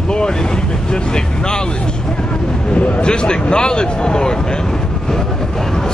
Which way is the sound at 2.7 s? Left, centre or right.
Left.